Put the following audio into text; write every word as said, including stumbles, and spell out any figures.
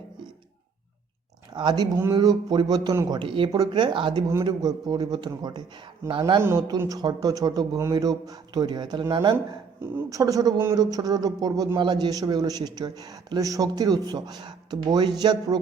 আদি ভূমিরূপ পরিবর্তন ঘটে। এ প্রক্রিয়ায় আদি ভূমিরূপ পরিবর্তন ঘটে, নানান নতুন ছোট ছোট ভূমিরূপ তৈরি হয়। তাহলে নানান ছোট ছোট ভূমিরূপ, ছোট ছোট পর্বতমালা যেসব এগুলো সৃষ্টি হয়। তাহলে শক্তির উৎস তো বহির্জাত।